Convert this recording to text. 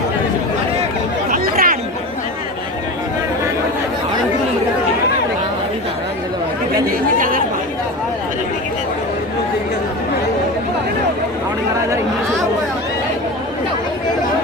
அவனுக்கு வராத.